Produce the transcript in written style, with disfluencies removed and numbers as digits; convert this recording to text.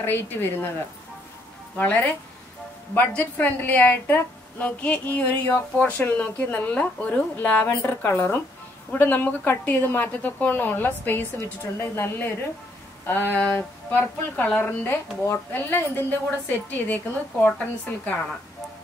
Rate വരുന്നത്. വളരെ budget friendly ആയിട്ട് നോക്കി ഈ ഒരു യോക്ക് പോർഷനിൽ നോക്കി നല്ല ഒരു ലാവൻഡർ കളറും ഇവിടെ നമുക്ക് കട്ട് ചെയ്ത് മാറ്റത്തക്കോണമുള്ള സ്പേസ് വിട്ടിട്ടുണ്ട്. നല്ലൊരു പർപ്പിൾ കളറിന്റെ എല്ലാം ഇതിന്റെ കൂടെ സെറ്റ് ചെയ്തേക്കുന്നത് കോട്ടൺ സിൽക്കാണ്.